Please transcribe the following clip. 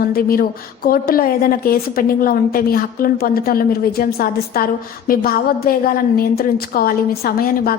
ఉంది. మీరు కోర్టులో ఏదైనా కేసు పెండింగ్లో ఉంటే మీ హక్కులను పొందడంలో మీరు విజయం సాధిస్తారు. మీ భావోద్వేగాలను నియంత్రించుకోవాలి. మీ సమయాన్ని బాగా